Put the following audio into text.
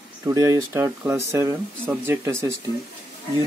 Today I start class 7, subject SST.